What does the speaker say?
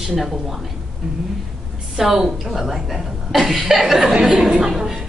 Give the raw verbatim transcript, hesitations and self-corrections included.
Of a woman. Mm-hmm. So Oh, I like that a lot.